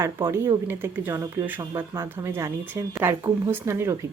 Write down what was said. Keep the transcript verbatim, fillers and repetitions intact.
তারপরেই অভিনেতা একটি জনপ্রিয় সংবাদ মাধ্যমে জানিয়েছেন তার কুম্ভ স্নানের অভিজ্ঞতা।